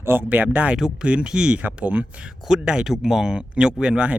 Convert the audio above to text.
ออกแบบได้ทุกพื้นที่ครับผม ขุดได้ทุกหม่อง ยกเว้นว่าให้